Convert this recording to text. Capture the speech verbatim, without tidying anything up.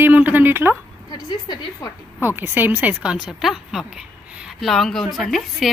ఏముంటుందండి ఇట్లా? Thirty six, thirty eight, forty. Okay, same size కాన్సెప్టా? Okay, long gowns అండి, same.